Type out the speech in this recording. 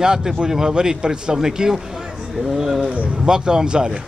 Будемо говорити, представників в актовому залі.